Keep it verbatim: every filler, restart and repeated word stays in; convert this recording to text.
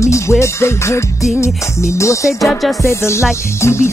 Me where they heading. Me know say Jaja say the light, he be.